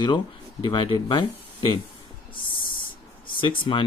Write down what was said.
Divided by 10. 6 minus.